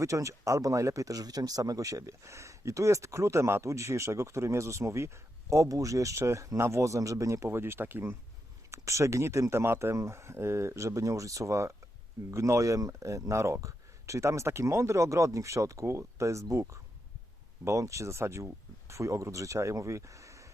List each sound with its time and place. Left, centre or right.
0.0 s speech: right
8.7 s speech: right